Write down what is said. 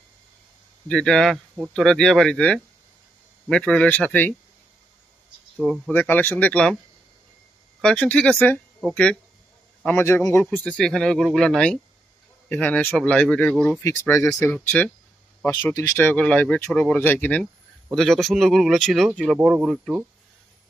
যেটা উত্তরা দিয়াবাড়িতে মেট্রো রেলের সাথেই। তো ওদের কালেকশন দেখলাম, কালেকশন ঠিক আছে, ওকে। আমরা যেরকম গরু খুঁজতেছি এখানে ওই গরুগুলো নাই। এখানে সব লাইভ ওয়েটের গরু ফিক্সড প্রাইসে সেল হচ্ছে, 530 টাকা করে লাইভ ওয়েট, ছোটো বড় যাই কিনেন। ওদের যত সুন্দর গরুগুলো ছিল, যেগুলো বড় গরু একটু।